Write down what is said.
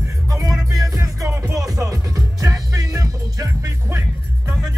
I want to be a disco enforcer. Jack be nimble, Jack be quick. Doesn't